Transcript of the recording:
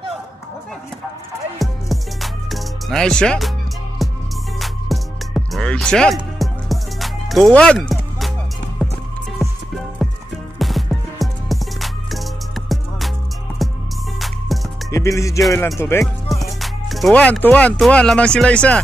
Nice shot. Nice shot. 2-1. Bibili si Joel ng tubig. 2-1, 2-1, 2-1. Lamang sila isa.